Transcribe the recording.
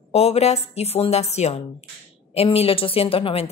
Obras y fundación. En 1890.